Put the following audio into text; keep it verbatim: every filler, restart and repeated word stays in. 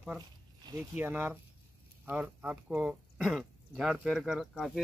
पर देखिए अनार, और आपको झाड़ फेर कर काफ़ी।